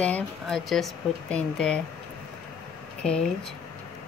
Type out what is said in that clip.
Them I just put in the cage.